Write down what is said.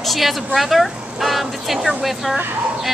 She has a brother that's in here with her.